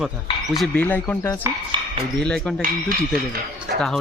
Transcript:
কথা, ওই যে বেল আইকনটা আছে, ওই বেল আইকনটা কিন্তু টিপে দেবে, তাহলে।